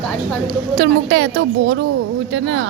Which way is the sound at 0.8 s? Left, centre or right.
Right.